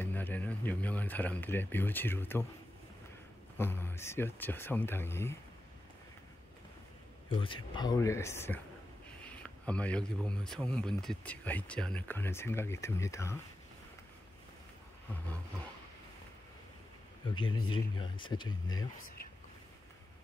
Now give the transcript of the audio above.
옛날에는 유명한 사람들의 묘지로도 쓰였죠. 성당이. 요셉 파울 S. 아마 여기 보면 성 문지티가 있지 않을까 하는 생각이 듭니다. 여기에는 이름이 안 써져 있네요.